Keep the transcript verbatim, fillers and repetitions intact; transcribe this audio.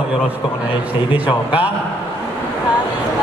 よろしくお願いしていいでしょうか。